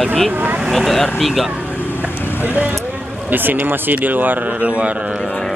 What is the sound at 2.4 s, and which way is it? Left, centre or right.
Speech, right.